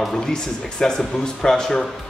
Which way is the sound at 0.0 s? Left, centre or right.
Centre.